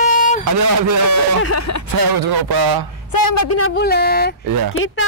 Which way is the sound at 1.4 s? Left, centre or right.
Left.